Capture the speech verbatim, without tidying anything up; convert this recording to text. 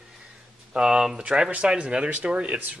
Um, the driver's side is another story. It's